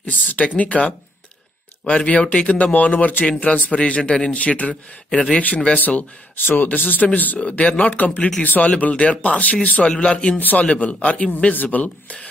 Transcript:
इस technique का, where we have taken the monomer chain transfer agent and initiator in a reaction vessel. So the system is, they are not completely soluble, they are partially soluble or insoluble or immiscible.